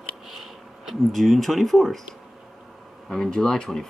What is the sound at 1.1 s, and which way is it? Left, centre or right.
Speech, centre.